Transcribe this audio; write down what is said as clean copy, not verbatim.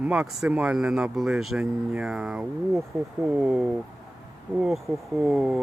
Максимальне наближення. Охо-хо. Охо-хо.